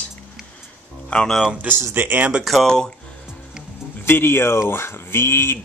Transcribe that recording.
I don't know. This is the Ambico Video VW.